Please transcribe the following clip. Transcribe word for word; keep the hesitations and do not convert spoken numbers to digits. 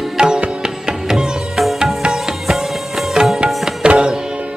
(no speech)